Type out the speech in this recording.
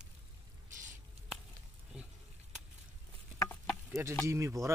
পেটে ডিমই ভরা।